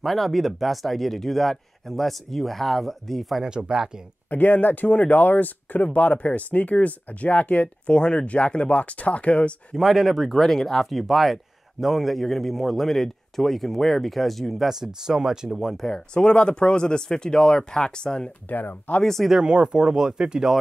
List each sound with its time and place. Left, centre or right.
0.0 s a man's voice: centre
3.4 s speech: right
4.3 s speech: left
4.9 s speech: left
5.2 s speech: left
9.8 s a man's voice: centre
15.9 s speech: left
18.5 s speech: left
19.4 s speech: right